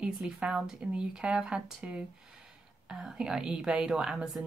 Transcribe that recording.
Easily found in the UK. I've had to, I think I eBayed or Amazon.